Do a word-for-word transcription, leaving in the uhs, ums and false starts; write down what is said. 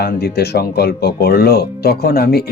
দিতে সংকল্প করল, তখন আমি।